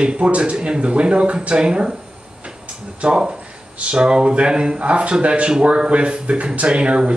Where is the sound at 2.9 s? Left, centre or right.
Right.